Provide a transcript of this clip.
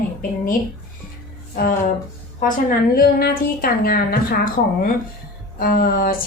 หน่งเป็นนิจ เพราะฉะนั้นเรื่องหน้าที่การงานนะคะของ